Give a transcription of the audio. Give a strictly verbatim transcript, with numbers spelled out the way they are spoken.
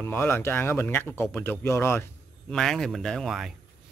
Mỗi lần cho ăn á mình ngắt một cục mình trục vô thôi, máng thì mình để ngoài.